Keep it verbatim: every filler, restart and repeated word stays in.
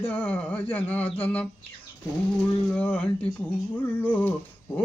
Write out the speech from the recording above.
జనార్దన. పువ్వుల్లాంటి పువ్వుల్లో.